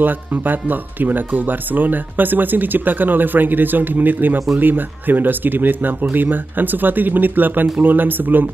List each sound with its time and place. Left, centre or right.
0.0 s speech: right